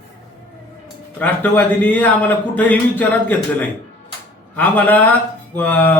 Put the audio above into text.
राष्ट्रवादीने आम्हाला कुठेही विचारात घेतलं नाही. आम्हाला.